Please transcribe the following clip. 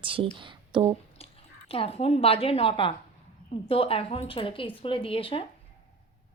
তো এখন বাজে 9টা। তো এখন ছেলেকে স্কুলে দিয়ে এসে।